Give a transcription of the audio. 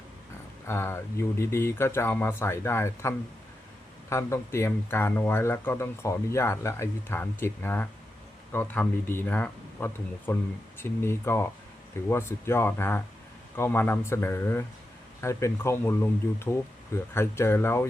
อยู่ดีๆ ก็จะเอามาใส่ได้ท่านต้องเตรียมการเอาไว้แล้วก็ต้องขออนุญาตและอธิษฐานจิตนะฮะ ก็ทำดีๆนะฮะวัตถุมงคลชิ้นนี้ก็ถือว่าสุดยอดนะฮะก็มานำเสนอ ให้เป็นข้อมูลลง YouTube เผื่อใครเจอแล้ว